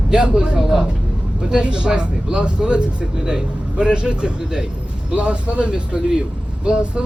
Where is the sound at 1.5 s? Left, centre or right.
Right.